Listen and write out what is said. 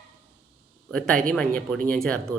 ഒരു തരി മഞ്ഞൾപ്പൊടി ഞാൻ ചേർത്ത്.